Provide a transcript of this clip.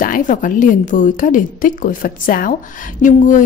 Rãi và gắn liền với các điển tích của Phật giáo. Nhiều người.